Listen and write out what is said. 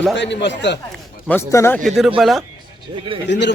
मस्त. मस्त ना? किती रुपयाला? 3.